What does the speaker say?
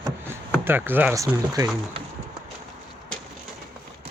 Так, зараз ми відкриємо.